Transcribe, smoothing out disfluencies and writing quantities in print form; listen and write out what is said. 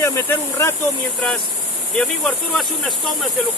A meter un rato mientras mi amigo Arturo hace unas tomas de lo